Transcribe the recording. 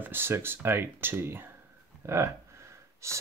6, 8T.